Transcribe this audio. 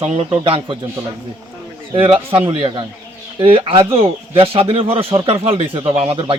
সংলগ্ন গাং পর্যন্ত লাগছে, এই সানমুলিয়া গাং। এই আজও দেশ স্বাধীনের পরে সরকার পাল্টেছে, তবে আমাদের।